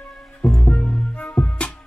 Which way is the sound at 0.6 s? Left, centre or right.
Left.